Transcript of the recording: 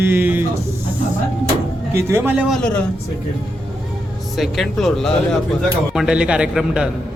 कितवे माले आलो र? सेकंड. सेकंड फ्लोअरला आलो आपण. मंडळी, कार्यक्रम डन.